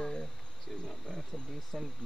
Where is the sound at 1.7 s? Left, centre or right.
Centre.